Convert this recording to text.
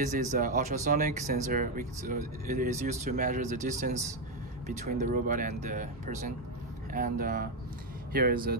This is an ultrasonic sensor. It is used to measure the distance between the robot and the person. And here is a